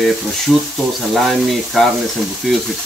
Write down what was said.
Prosciutto, salami, carnes, embutidos.